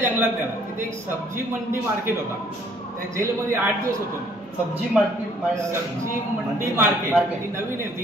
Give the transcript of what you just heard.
जंगलात नेला. तिथे एक सब्जी मंडी मार्केट होता, त्या जेलमध्ये 8 दिवस होतो. सब्जी मार्केट. सब्जी मंडी मार्केट. ती नवीन आहे.